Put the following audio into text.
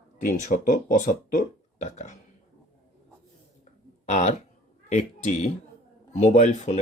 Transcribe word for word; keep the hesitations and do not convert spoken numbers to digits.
তিনশত পঁচাত্তর টাকা। আর একটি মোবাইল ফোনের।